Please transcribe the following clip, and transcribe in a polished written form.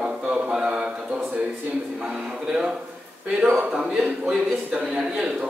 Pactado para el 14 de diciembre, si mal no creo. Pero también hoy en día se terminaría el torneo.